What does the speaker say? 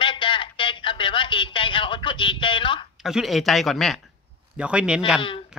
ม่จะเอาแบบว่าเอะใจ เอาชุดเอะใจเนาะ เอาชุดเอะใจก่อนแม่ เดี๋ยวค่อยเน้นกัน